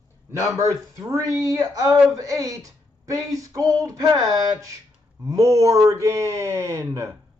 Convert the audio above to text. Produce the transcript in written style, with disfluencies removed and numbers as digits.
Number 3 of 8, base gold patch, Morgan.